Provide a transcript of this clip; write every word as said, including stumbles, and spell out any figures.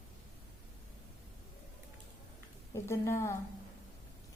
ಇದನ್ನು.